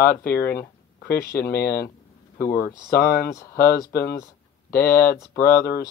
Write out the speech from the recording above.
God-fearing Christian men who were sons, husbands, dads, brothers,